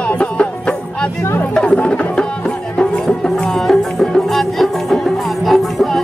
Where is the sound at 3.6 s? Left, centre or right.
Centre.